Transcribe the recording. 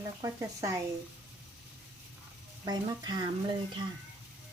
แล้วก็จะใส่ ใบมะขามเลยค่ะ